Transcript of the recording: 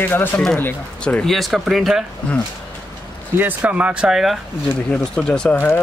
ये कलर सब में मिलेगा। चलिए। ये इसका प्रिंट है, ये इसका मार्क्स आएगा। ये देखिए दोस्तों जैसा है।